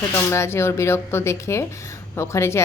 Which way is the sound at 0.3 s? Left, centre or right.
Left.